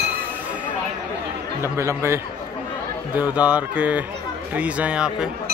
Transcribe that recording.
लंबे लंबे देवदार के ट्रीज हैं यहाँ पे।